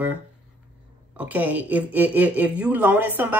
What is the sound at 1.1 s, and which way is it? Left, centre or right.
A woman's voice, centre.